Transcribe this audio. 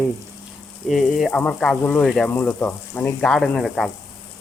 আমার কাজ হলো এটা মূলত, মানে গার্ডেনের কাজ।